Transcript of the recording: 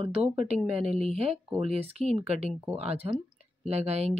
और 2 कटिंग मैंने ली है कोलियस की। इन कटिंग को आज हम लगाएंगे।